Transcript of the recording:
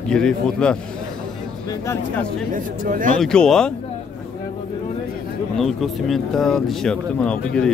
Greyfurtlar. Mana ukov, ha? Mana ukov semental deyishyapti. Mana bu.